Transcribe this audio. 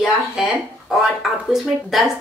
है और आपको इसमें 10